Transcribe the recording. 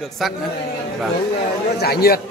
Được sắc nữa. Vâng. Uống nó giải nhiệt.